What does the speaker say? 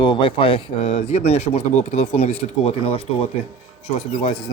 Wi-Fi з'єднання, щоб можна було по телефону відслідковувати і налаштовувати, що у вас відбувається з.